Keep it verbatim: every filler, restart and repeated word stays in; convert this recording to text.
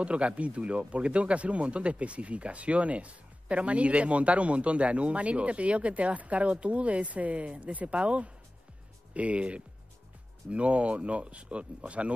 Otro capítulo, porque tengo que hacer un montón de especificaciones Pero Manini y desmontar un montón de anuncios. ¿Manini te pidió que te hagas cargo tú de ese, de ese pago? Eh, no, no, o sea, no.